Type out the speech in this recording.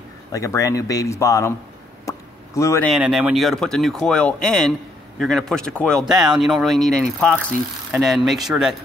Like a brand new baby's bottom. Glue it in, and then when you go to put the new coil in, you're going to push the coil down. You don't really need any epoxy, and then make sure that